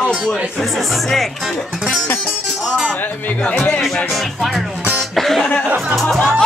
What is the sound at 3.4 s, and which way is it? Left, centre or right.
Speech, left.